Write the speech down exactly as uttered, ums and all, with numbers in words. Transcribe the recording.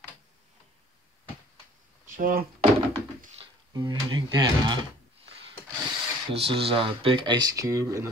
So, we're gonna take that off. This is a big ice cube in the